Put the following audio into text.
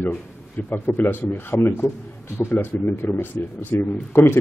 Loolu, je pense population bi xam nañ ko, te population bi dinañ ko remercier aussi comité.